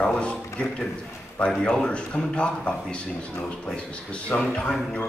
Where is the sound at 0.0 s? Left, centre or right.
Centre.